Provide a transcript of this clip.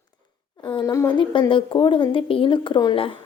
நம்ம வந்து இப்போ இந்த கோடை வந்து இப்போ இழுக்கிறோம்ல.